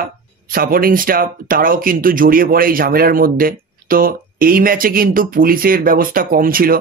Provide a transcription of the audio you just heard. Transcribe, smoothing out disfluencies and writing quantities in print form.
Supporting staff তারাও কিন্তু জড়িয়ে পড়ে এই ঝামেলার মধ্যে। তো এই ম্যাচে কিন্তু পুলিশের ব্যবস্থা কম ছিল।